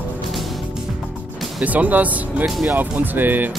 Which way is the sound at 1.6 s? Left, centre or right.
Right.